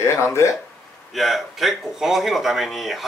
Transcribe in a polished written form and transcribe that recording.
なんで？いや、結構この日のために。